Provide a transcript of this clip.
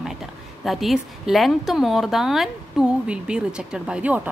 That is, length more than 2 will be rejected by the automata.